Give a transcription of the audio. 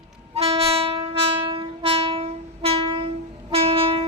(no speech)